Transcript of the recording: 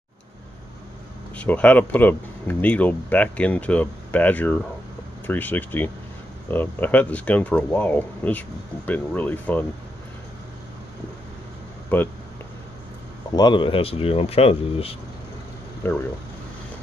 So how to put a needle back into a Badger 360. I've had this gun for a while. It's been really fun. But a lot of it has to do, and I'm trying to do this, there we go.